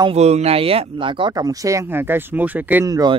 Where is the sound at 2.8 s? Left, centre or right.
Right.